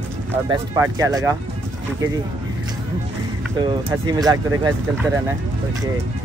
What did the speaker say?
और best part क्या लगा, ठीक है जी। तो हंसी मजाक तो देखो ऐसे चलते रहना है। ओके।